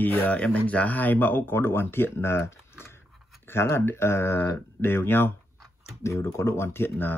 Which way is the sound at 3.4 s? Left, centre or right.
Centre.